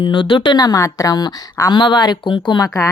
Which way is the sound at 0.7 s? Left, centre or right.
Left.